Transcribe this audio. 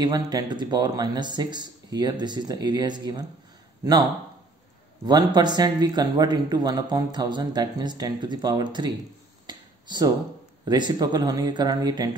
Given 10 to the power minus 6. Here this is the area is given. Now 1% we convert into 1 upon 1000, that means 10 to the power 3. So reciprocal होने के कारण ये 10.